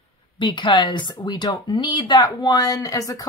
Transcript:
because we don't need that 1 as a